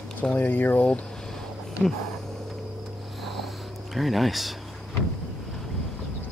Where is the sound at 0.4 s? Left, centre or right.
Left.